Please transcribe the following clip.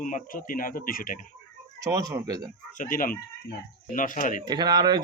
মাত্র 3200 টাকা। সমান সমান করে দেন। আচ্ছা, দিলাম 3000 নর সারা দিতে। এখানে আরো এক।